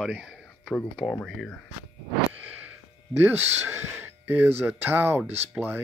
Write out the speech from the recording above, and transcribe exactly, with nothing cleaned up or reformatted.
Everybody, Frugal Farmer here. This is a tile display.